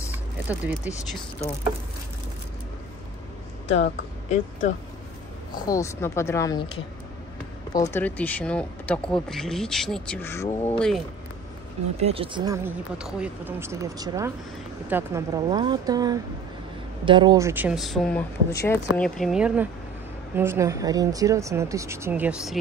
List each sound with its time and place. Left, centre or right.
0.5 s speech: centre
4.3 s speech: left
5.7 s a woman's voice: centre
12.0 s speech: right; by 22.6 s centre